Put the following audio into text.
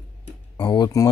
А вот.